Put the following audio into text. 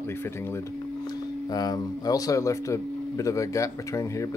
Fitting lid. I also left a bit of a gap between here, but